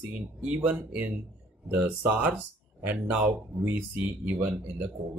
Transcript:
Seen even in the SARS, and now we see even in the COVID.